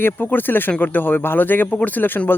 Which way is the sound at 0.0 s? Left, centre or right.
Left.